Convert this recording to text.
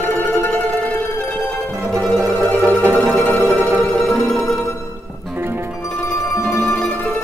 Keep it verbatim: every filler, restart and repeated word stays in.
(no speech)